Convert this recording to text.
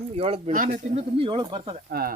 ಏಳಕ್ಕೆ ಬೀಳುತ್ತೆ. 6ನೇ ತಿಂಗಳು ತುಂಬಿ 7ಕ್ಕೆ ಬರ್ತದೆ.